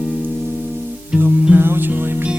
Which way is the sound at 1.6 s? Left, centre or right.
Right.